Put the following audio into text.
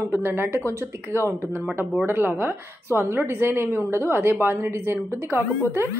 ఉంటుందండి, అంటే కొంచెం థిక్గా ఉంటుందన్నమాట బోర్డర్ లాగా. సో అందులో డిజైన్ ఏమీ ఉండదు, అదే బాందిని డిజైన్ ఉంటుంది. కాకపోతే